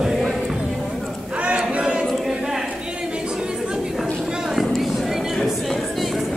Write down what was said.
All right, guys. Make sure he's looking when you throw it. Make sure he knows. Say his name.